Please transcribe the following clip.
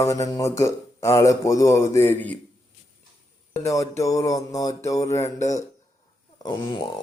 സ്ഥാപനങ്ങൾക്ക് നാളെ പൊതു അവധിയായിരിക്കും. പിന്നെ ഒക്ടോബർ 1, ഒക്ടോബർ 2.